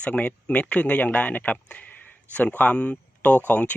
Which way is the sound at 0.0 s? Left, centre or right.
Left.